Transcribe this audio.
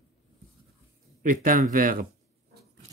Est un verbe.